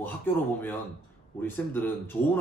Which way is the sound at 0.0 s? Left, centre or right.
Centre.